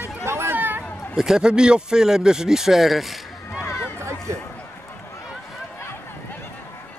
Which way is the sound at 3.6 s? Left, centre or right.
Left.